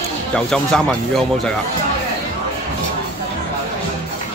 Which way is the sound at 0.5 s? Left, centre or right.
Centre.